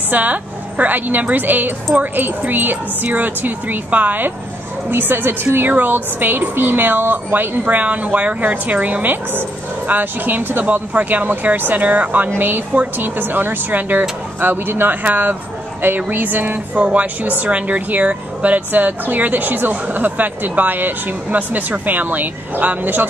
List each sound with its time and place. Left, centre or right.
0.1 s speech: right
4.9 s speech: right
9.0 s speech: right
10.6 s speech: right
16.7 s speech: right